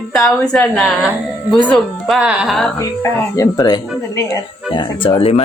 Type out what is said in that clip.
1,000 na. Busog pa. Happy pa. Siyempre. Dali at Yan. So, lima.